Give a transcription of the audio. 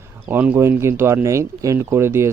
Ongoing কিন্তু আর নেই, and করে দিয়ে।